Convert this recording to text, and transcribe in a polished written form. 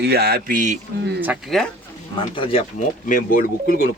ఇవి ఆపి చక్కగా మంత్ర జపము. మేము బోల్డు బుక్కులు.